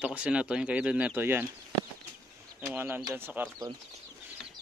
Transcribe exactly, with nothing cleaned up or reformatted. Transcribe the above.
Ito kasi na to, yung kaedad nito, yan. Yung mga nandyan sa karton.